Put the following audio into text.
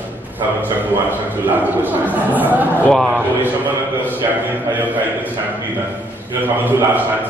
他们整个晚上就拉这个扇子。哇！为什么那个下面还要盖一个墙壁呢？因为他们就拉扇子。